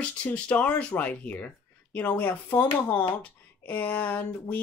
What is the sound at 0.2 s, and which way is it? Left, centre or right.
Speech, centre.